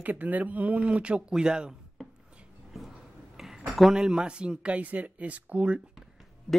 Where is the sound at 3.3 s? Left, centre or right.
Centre.